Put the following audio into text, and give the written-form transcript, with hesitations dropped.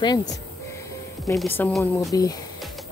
Friends. Maybe someone will be.